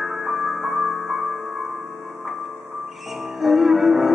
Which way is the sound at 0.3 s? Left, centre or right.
Centre.